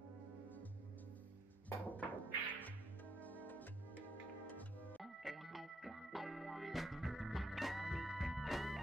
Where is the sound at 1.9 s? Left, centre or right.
Left.